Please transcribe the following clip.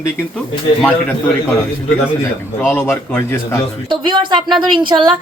দিয়ে কিন্তু মাল্টিটা তৈরি করা হয়েছে, ঠিক আছে? দেখেন, all over gorgeous কাজ হবে। তো ভিউয়ার্স, আপনাদের ইনশাল্লাহ।